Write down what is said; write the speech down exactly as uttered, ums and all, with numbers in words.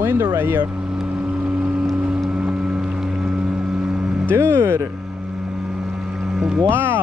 Window right here. Dude. Wow.